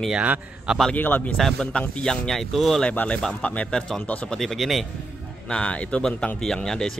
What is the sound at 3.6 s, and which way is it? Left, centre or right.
Speech, centre.